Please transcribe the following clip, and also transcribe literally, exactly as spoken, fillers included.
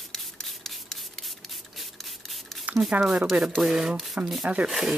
We got a little bit of blue from the other page.